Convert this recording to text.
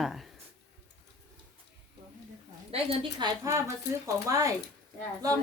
ได้เงินที่ขายผ้ามาซื้อของไหว้ ลอง